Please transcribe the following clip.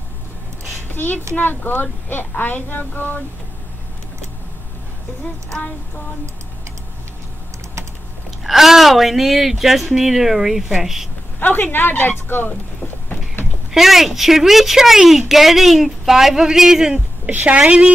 See, it's not gold. Its eyes are gold. Is its eyes gold? Oh, it just needed a refresh. Okay, now that's gold. Hey, wait, should we try getting 5 of these and shiny?